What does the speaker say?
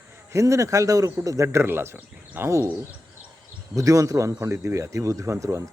ಹಿಂದಿನ ಕಾಲದವರು ಕೂಡ ದಡ್ಡರಲ್ಲ ಸ್ವಾಮಿ. ನಾವು ಬುದ್ಧಿವಂತರು ಅಂದ್ಕೊಂಡಿದ್ದೀವಿ, ಅತಿ ಬುದ್ಧಿವಂತರು.